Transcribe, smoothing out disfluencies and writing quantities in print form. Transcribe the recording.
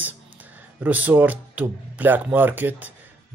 Resort to black market.